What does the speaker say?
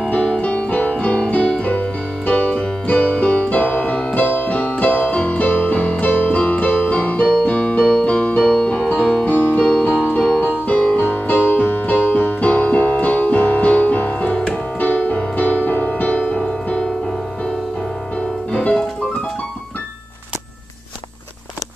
(no speech)